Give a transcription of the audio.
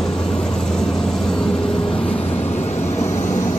(no speech)